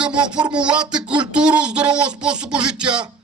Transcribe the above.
Будемо формувати культуру здорового способу життя.